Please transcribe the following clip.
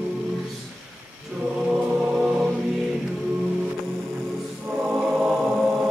Dominus.